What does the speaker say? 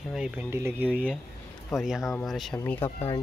हमारी भिंडी लगी हुई है और यहाँ हमारा शमी का प्लांट।